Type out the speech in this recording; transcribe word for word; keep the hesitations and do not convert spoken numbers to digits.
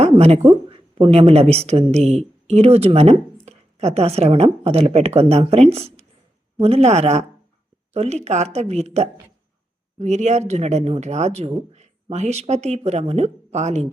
మనకు పుణ్యము లభిస్తుంది. ఈరోజు మనం కథాశ్రవణం మొదలు పెట్టుకుందాం ఫ్రెండ్స్. మునులారా, తొలి కార్తవీర్త వీర్యార్జునుడను రాజు మహిష్మతీపురమును పాలించు.